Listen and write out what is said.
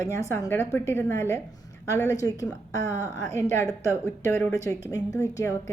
ഞാൻ സങ്കടപ്പെട്ടിരുന്നാൽ ആളുകൾ ചോദിക്കും, എന്റെ അടുത്ത ഉറ്റവരോട് ചോദിക്കും, എന്ത് പറ്റി അവൾക്ക്?